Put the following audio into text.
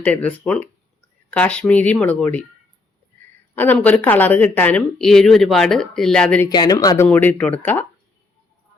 Table spoon Kashmiri മുളക് പൊടി. അത് നമുക്കൊരു കളറ് കിട്ടാനും എരിവ് ഒരുപാട് ഇല്ലാതിരിക്കാനും അതും കൂടി ഇട്ട് കൊടുക്കുക.